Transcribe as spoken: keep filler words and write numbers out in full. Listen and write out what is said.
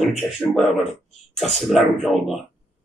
Bunu kəşdim bayaqlar. Kasırlar ucaqlar.